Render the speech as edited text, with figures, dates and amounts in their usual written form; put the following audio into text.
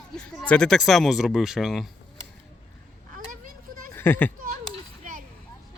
Це ти так само зробив, що. Але він кудись в ту сторону стрельнув.